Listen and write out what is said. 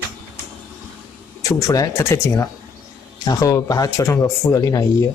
抽不出来，它太紧了。然后把它调成个负的0.1。